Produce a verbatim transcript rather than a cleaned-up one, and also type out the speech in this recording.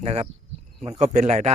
นะครับ มันก็เป็นรายได้